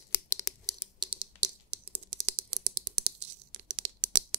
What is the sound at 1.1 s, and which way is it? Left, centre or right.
Computer keyboard, right.